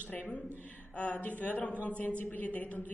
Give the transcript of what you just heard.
Streben, die Förderung von Sensibilität und